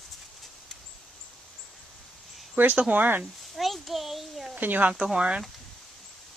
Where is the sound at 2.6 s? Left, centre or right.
Right.